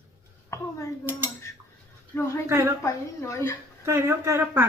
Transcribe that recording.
Oh my gosh. รอให้ ใกล้แล้ว ไปนิดหน่อย ใกล้แล้วใกล้แล้วปาก